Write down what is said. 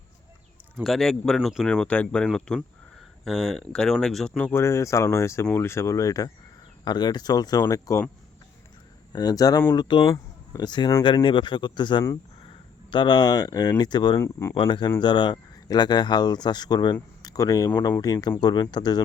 গাড়ি একবারে নতুনের মতো, একবারে নতুন। গাড়ি অনেক যত্ন করে চালানো হয়েছে, মূল হিসাব হলো এটা। আর গাড়িটা চলছে অনেক কম। যারা মূলত সেকেন্ড হ্যান্ড গাড়ি নিয়ে ব্যবসা করতে চান তারা নিতে পারেন। মানে এখানে যারা এলাকায় হাল চাষ করবেন, করে মোটামুটি ইনকাম করবেন, তাদের জন্য।